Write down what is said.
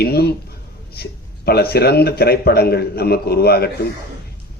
இன்னும் பல சிறந்த திரைப்படங்கள் நமக்கு உருவாகட்டும்.